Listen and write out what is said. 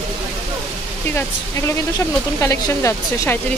ঠিক আছে, এগুলো কিন্তু সব নতুন কালেকশন যাচ্ছে। 37।